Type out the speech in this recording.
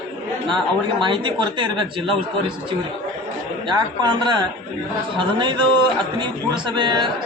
ಅವ್ರಿಗೆ ಮಾಹಿತಿ ಕೊರತೆ ಇರ್ಬೇಕು ಜಿಲ್ಲಾ ಉಸ್ತುವಾರಿ ಸಚಿವರಿಗೆ. ಯಾಕಪ್ಪ ಅಂದ್ರೆ 15 ಅಥಣಿ ಪುರಸಭೆ.